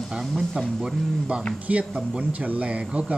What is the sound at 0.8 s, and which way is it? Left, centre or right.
A man's voice, centre.